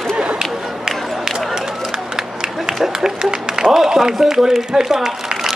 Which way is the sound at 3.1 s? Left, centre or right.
Right.